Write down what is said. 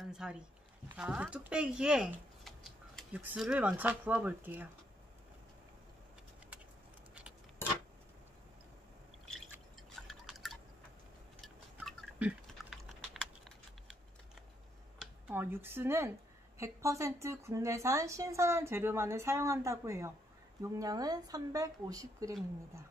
면사리. 자, 뚝배기에 육수를 먼저 부어볼게요. 육수는 100% 국내산 신선한 재료만을 사용한다고 해요. 용량은 350g입니다.